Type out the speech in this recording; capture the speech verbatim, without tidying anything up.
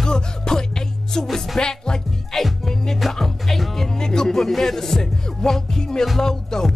Put eight to his back like he ate me, nigga. I'm aching, nigga, but medicine won't keep me low though.